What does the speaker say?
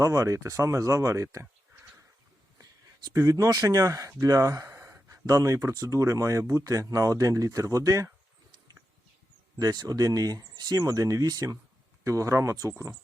Заварити, саме заварити. Співвідношення для даної процедури має бути на 1 літр води десь 1,7-1,8 кг цукру.